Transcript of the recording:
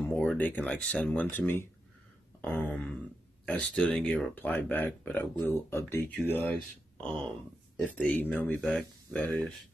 More, they can like send one to me. I still didn't get a reply back, but I will update you guys. If they email me back, that is.